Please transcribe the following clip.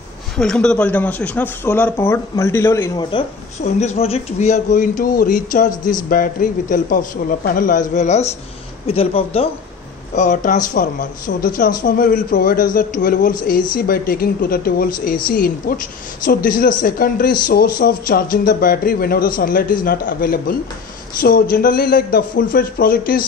Welcome to the project demonstration of solar powered multi-level inverter. So in this project we are going to recharge this battery with help of solar panel as well as with help of the transformer. So the transformer will provide us the 12 volts AC by taking 230 volts AC inputs. So this is a secondary source of charging the battery whenever the sunlight is not available. So generally, like the full-fledged project is